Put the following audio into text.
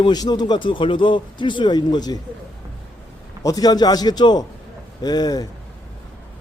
신호등 같은 거 걸려도 뛸 수가 있는 거지. 어떻게 하는지 아시겠죠? 예.